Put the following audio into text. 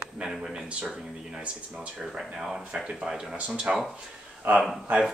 Men and women serving in the United States military right now and affected by Don't Ask, Don't Tell. I've